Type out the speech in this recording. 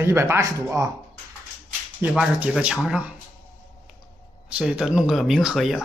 180度啊，180抵在墙上，所以得弄个明合页。